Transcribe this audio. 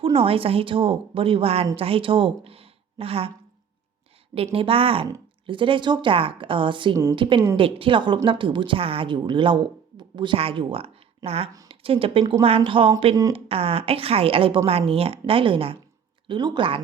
ผู้น้อยจะให้โชค บริวารจะให้โชค นะคะ เด็กในบ้านหรือจะได้โชคจากสิ่งที่เป็นเด็กที่เราเคารพนับถือบูชาอยู่ หรือเราบูชาอยู่อะนะเช่นจะเป็นกุมารทองเป็นไอ้ไข่อะไรประมาณนี้ได้เลยนะ หรือลูกหลาน